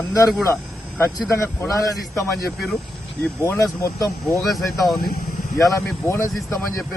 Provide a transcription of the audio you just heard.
అందరు కూడా ఖచ్చితంగా కొనాలని ఇస్తామని చెప్పారు. ఈ బోనస్ మొత్తం బోగస్ అయితా ఉంది. ఇలా మీ బోనస్ ఇస్తామని చెప్పి.